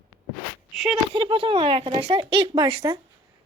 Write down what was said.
Şurada tripodum var arkadaşlar. İlk başta.